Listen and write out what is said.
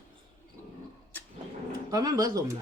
ก็มันเบิดสมล่ะ